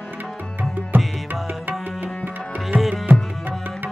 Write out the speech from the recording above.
दीवानी तेरी दीवानी।